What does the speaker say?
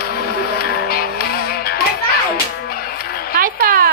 High five! High five!